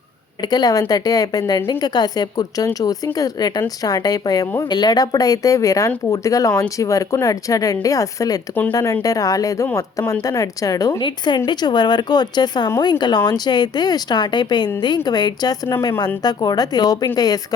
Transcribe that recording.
ఇప్పటికే 11:30 అయిపోయిందండి. ఇంకా కాసేపు కూర్చొని చూసి ఇంకా రిటర్న్ స్టార్ట్ అయిపోయాము. వెళ్ళేటప్పుడు అయితే విరాన్ పూర్తిగా లాంచ్ వరకు నడిచాడండి. అస్సలు ఎత్తుకుంటానంటే రాలేదు, మొత్తం అంతా నడిచాడు. మినిట్స్ అండి, చివరి వరకు వచ్చేసాము. ఇంకా లాంచ్ అయితే స్టార్ట్ అయిపోయింది. ఇంకా వెయిట్ చేస్తున్నాం మేమంతా కూడా. లోపు ఇంకా ఇసుక.